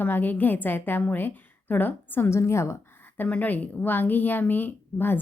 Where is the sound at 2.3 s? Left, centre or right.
Left.